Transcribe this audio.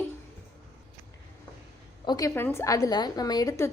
okay friends, அதில் நம்ம எடுத்து